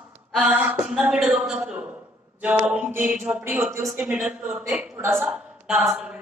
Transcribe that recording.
In the middle of the floor, जो उनकी झोपड़ी होती है उसके मिडल फ्लोर पे थोड़ा सा डांस करने।